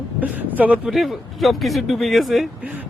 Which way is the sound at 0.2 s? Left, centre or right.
Right.